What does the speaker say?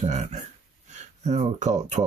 We'll call it